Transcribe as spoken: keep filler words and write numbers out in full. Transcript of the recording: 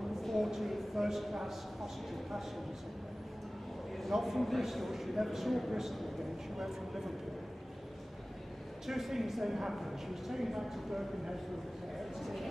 Forty first-class positive passengers on there. Not from Bristol, she never saw Bristol again, she went from Liverpool. Two things then happened. She was taken back to Birkenhead for repairs.